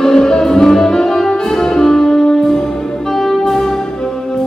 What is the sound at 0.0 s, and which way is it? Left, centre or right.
Music, centre.